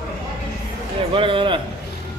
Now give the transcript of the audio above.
E agora, galera?